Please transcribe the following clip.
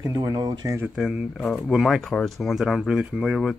I can do an oil change within with my cars, the ones that I'm really familiar with.